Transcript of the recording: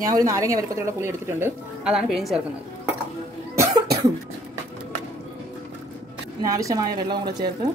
ഞാൻ ഒരു നാരങ്ങ വലുപ്പത്തിലുള്ള പുളി എടുത്തിട്ടുണ്ട്, അതാണ് പിഴിഞ്ഞ് ചേർക്കുന്നത്. ആവശ്യമായ വെള്ളവും കൂടെ ചേർത്ത്.